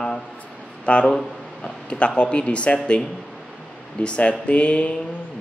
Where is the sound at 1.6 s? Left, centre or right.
Left.